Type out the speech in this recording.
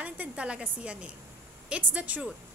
Talented talaga si Yaning. It's the truth.